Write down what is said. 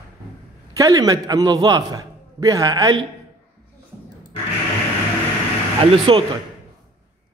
كلمة النظافة بها ال، على صوتك.